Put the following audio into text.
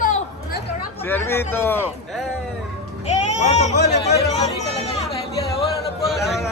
Siervito. ¡Eh! El día de ahora no puedo.